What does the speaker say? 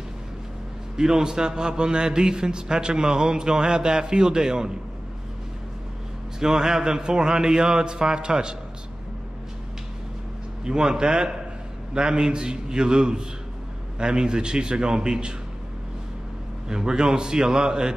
You don't step up on that defense, Patrick Mahomes going to have that field day on you. He's going to have them 400 yards, 5 touchdowns. You want that? That means you lose. That means the Chiefs are going to beat you. And we're going to see a lot.